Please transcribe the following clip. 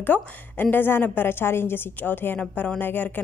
እንደዛ ነበረ challenge ሲጫወቱ የነበረው ነገር ግን።